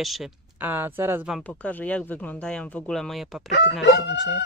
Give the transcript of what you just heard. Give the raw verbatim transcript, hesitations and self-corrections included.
Cieszy. A zaraz Wam pokażę, jak wyglądają w ogóle moje papryki na gruncie.